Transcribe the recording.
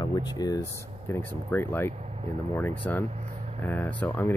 Which is getting some great light in the morning sun. So I'm going to